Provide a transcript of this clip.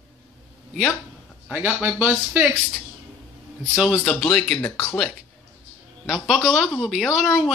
Yep, I got my bus fixed. And so is the Blick and the Click. Now buckle up and we'll be on our way.